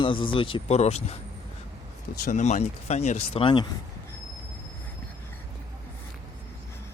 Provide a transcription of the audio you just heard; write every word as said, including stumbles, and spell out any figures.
Вона зазвичай порожня. Тут ще нема ні кафе, ні ресторанів.